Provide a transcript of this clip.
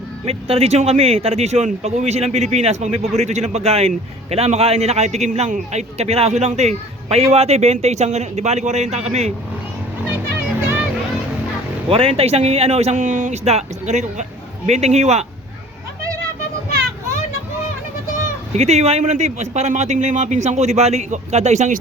May tradisyon kami, tradisyon. Pag uwi silang Pilipinas, pag may paborito silang pagkain, kailangan makain nila kahit tikim lang, kahit kapiraso lang, te. Paiwa, te, 20 isang, di bali 40 kami. 40 isang, ano, isang isda, isang ganito, 20 hiwa. Papahirapan mo pa ako! Naku, ano ba to? Sige, te, hiwain mo lang, te, para makatim lang yung mga pinsan ko, di bali, kada isang isda.